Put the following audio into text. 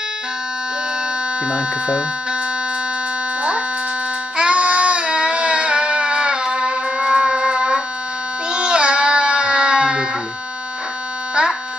Yeah. Your microphone? What? Lovely. What?